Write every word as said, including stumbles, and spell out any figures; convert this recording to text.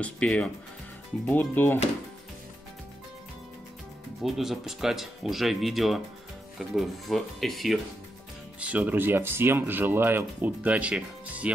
Успею. Буду, буду запускать уже видео как бы в эфир. Все, друзья, всем желаю удачи. Всем.